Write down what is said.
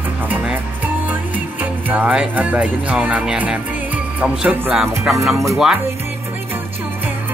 Không có nét. Đấy, SB905 nha anh em. Công suất là 150W.